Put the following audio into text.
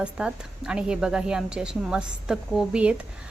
असतात. आणि हे बघा, ही आमची अशी मस्त कोबी आहेत.